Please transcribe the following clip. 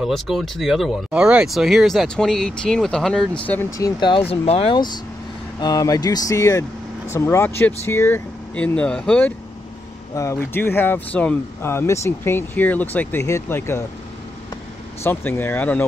But let's go into the other one. All right, so here's that 2018 with 117,000 miles. I do see some rock chips here in the hood. We do have some missing paint here. It looks like they hit like a something there. I don't know.